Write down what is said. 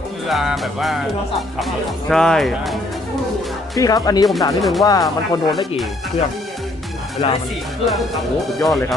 เวลาแบบว่าขับรถ ใช่ พี่ครับ อันนี้ผมถามนิดนึงว่ามัน control ได้กี่เครื่อง เวลามัน สี่เครื่องครับ โอ้โหสุดยอดเลยครับ